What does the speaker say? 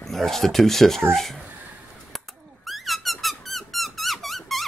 There's the two sisters.